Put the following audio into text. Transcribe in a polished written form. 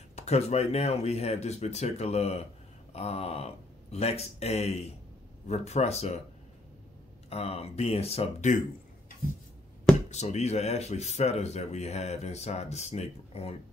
Because right now we have this particular LexA repressor being subdued. So these are actually fetters that we have inside the snake on.